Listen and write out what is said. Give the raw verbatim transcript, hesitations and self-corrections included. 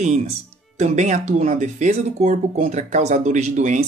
Também atuam na defesa do corpo contra causadores de doenças.